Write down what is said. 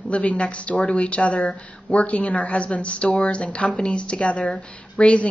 living next door to each other, working in our husbands' stores and companies together, raising